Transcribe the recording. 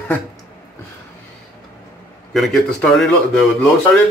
Gonna get the load started.